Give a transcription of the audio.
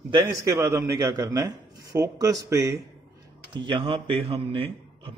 Then इसके बाद हमने क्या करना है, फोकस पे यहाँ पे हमने।